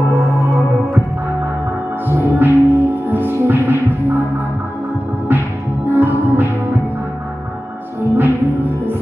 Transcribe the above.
Shame on me for changing. No, no, no. Shame on you for.